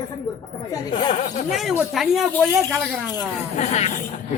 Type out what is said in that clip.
ஒரு பக்கமா என்ன இவங்க தனியா போயே கலக்குறாங்க?